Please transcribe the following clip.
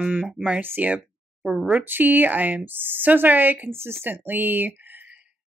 Marcia Barucci. I am so sorry I consistently